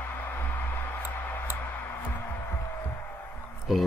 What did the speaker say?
And